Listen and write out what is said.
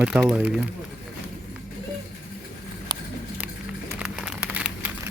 Металеві.